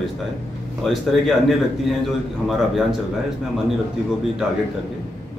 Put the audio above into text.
बेचता है। और इस तरह के अन्य व्यक्ति हैं जो हमारा अभियान चल रहा है, इसमें हम अन्य व्यक्ति को भी टारगेट करके।